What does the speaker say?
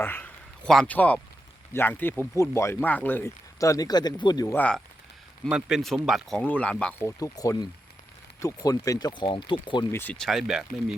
ความชอบ อย่างที่ผมพูดบ่อยมากเลย ตอนนี้ก็ยังพูดอยู่ว่า มันเป็นสมบัติของลูกหลานบาโคทุกคน ทุกคนเป็นเจ้าของทุกคนมีสิทธิ์ใช้แบบไม่มี